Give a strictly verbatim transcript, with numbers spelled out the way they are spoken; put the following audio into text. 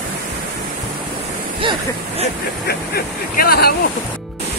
Kira kamu.